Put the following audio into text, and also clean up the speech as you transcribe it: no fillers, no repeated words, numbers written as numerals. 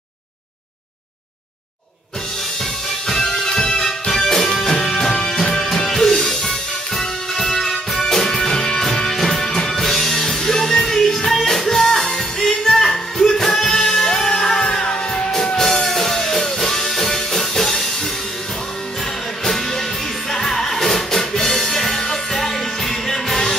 嫁に行きたいやつはみんな歌え。愛する女は綺麗さ、決してお世辞じゃな。